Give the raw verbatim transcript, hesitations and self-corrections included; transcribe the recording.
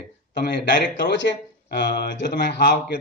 તમે ડાયરેક્ટ કરવો છે? જો તમે હા કે.